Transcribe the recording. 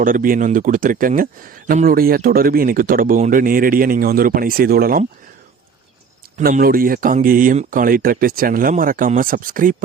தொடர்பு எண் வந்து கொடுத்துருக்கேங்க. நம்மளுடைய தொடர்பு எண்ணுக்கு தொடர்பு கொண்டு நேரடியாக நீங்கள் வந்து விற்பனை செய்து கொள்ளலாம். நம்மளுடைய காங்கேயம் காலை டிராக்டர்ஸ் சேனலை மறக்காமல் சப்ஸ்கிரைப்.